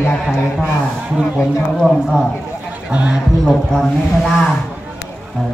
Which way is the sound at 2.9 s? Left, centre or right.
Centre.